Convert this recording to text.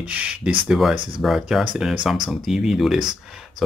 Which this device is broadcasted on your Samsung TV, do this. So